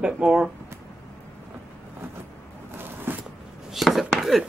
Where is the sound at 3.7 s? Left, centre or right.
Centre.